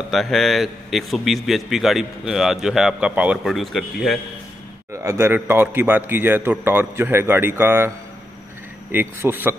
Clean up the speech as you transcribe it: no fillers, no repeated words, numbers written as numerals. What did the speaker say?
आता है। 120 bhp गाड़ी जो है आपका पावर प्रोड्यूस करती है। अगर टॉर्क की बात की जाए तो टॉर्क जो है गाड़ी का 170।